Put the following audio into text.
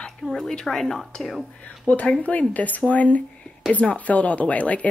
I can really try not to. Well, technically this one is not filled all the way. Like,